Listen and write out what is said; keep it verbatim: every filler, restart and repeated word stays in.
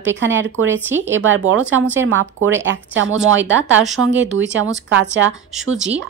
এখানে অ্যাড করেছি। এবার বড় চামচের মাপ করে এক চামচ ময়দা, তার সঙ্গে দুই চামচ কাঁচা সুজি।